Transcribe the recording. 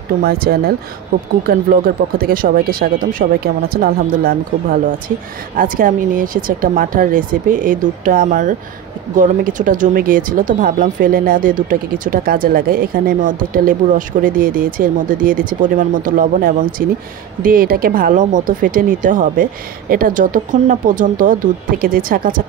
To my channel Hope cook and ব্লগের পক্ষ থেকে সবাইকে স্বাগতম। সবাই কেমন আছেন? আলহামদুলিল্লাহ আমি খুব ভালো আছি। আজকে আমি নিয়ে এসেছি একটা মাঠার রেসিপি। এই দুধটা আমার গরমে কিছুটা জমে গিয়েছিল, তো ভাবলাম ফেলে না দিয়ে দুধটাকে কিছুটা কাজে লাগাই। এখানে আমি অর্ধেকটা লেবু রস করে দিয়ে দিয়েছি। এর মধ্যে দিয়ে দিচ্ছি পরিমাণ মতো লবণ এবং চিনি দিয়ে এটাকে ভালো মতো ফেটে নিতে হবে। এটা যতক্ষণ না পর্যন্ত দুধ থেকে যে ছাকা ছাকা